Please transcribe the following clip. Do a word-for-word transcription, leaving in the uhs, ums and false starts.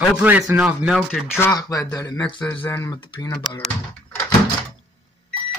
Hopefully it's enough melted chocolate that it mixes in with the peanut butter.